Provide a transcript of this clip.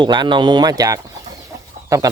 ลูกหลานน้องนุ่งมาจาก ทำการ